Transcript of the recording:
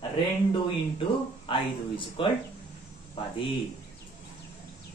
2 into 5 is equal 10.